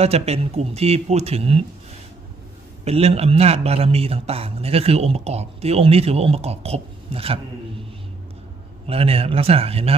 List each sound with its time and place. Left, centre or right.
0.0 s a man's voice: right
2.8 s a man's voice: right
8.8 s a man's voice: right